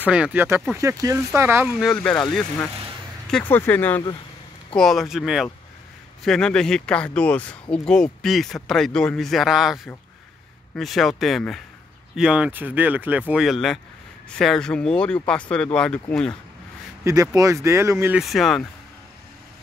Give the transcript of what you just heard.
Frente. E até porque aqui eles estarão no neoliberalismo, né? O que foi Fernando Collor de Mello? Fernando Henrique Cardoso, o golpista, traidor, miserável, Michel Temer. E antes dele, que levou ele, né? Sérgio Moro e o pastor Eduardo Cunha. E depois dele, o miliciano.